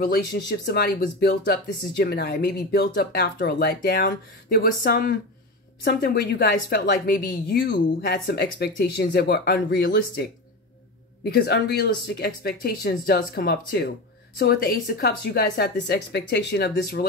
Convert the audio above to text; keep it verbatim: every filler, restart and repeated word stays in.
Relationship, somebody was built up. This is Gemini, maybe built up after a letdown. There was some something where you guys felt like maybe you had some expectations that were unrealistic, because unrealistic expectations does come up too. So with the Ace of Cups, you guys had this expectation of this relationship.